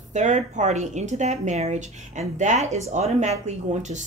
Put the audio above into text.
Third party into that marriage, and that is automatically going to